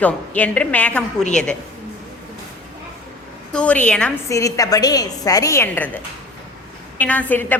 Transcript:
என்று மேகம் கூறியது. சூரியனும் சிரித்தபடி சரி என்றது. சூரியனும் சிரித்த.